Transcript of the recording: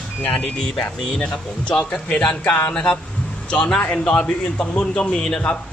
งานดีๆ แบบนี้นะครับผมจอเพดานกลางนะครับ จอหน้า Android built-in ตรงรุ่นก็มีนะครับ